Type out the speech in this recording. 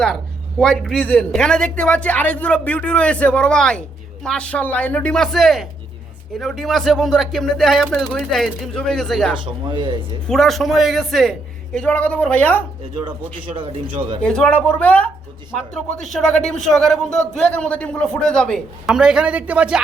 White grizzle. এখানে দেখতে পাচ্ছি আরেক জোড়া বিউটি রয়েছে বড় ভাই, মাশাআল্লাহ। এনে ডিম আছে, এনেও ডিম আছে বন্ধুরা, কেমনে দেখাই আপনাদের ঘুরে দেখেন, ডিম জমে গেছে গা, সময় হয়েছে, ফুটার সময় হয়ে গেছে। এই জোড়া কত পড়বে ভাইয়া? এই জোড়া 2500 টাকা ডিম সহকারে। এই জোড়াটা পড়বে মাত্র 2500 টাকা ডিম সহকারে বন্ধুরা, দুই একের মধ্যে ডিমগুলো ফুটে যাবে। আমরা এখানে দেখতে পাচ্ছি।